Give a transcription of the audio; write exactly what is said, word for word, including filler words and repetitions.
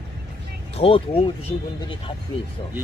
더 도움을 주신 분들이 다 뒤에 있어.